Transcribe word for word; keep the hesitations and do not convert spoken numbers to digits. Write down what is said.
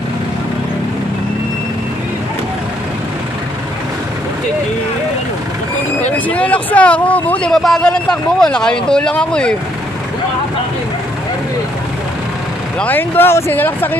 Eh, sinalaksa ako. Buti, mabagal ang takbo ko. Nakahinto lang ako eh. Nakahinto ako, sinalaksak.